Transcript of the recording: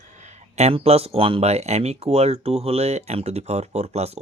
M plus one by m equal to হলে m to the power four plus.